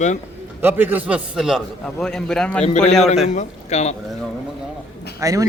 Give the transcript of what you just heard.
Happy Christmas എല്ലാവർക്കും. അപ്പോൾ എമ്പുരാൻ വൻപൊളിയാവട്ടെ. കാണാം. കാണാം. അതിന് മുന്നേ.